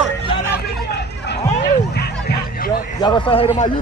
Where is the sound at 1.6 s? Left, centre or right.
Left.